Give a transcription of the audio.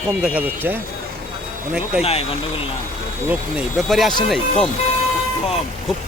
কম দেখা যাচ্ছে, অনেকটাই। নাই, গন্ডগোল না। লোক নেই, ব্যাপারী আসে নাই, কম। কম। খুব।